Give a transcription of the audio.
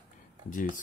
9.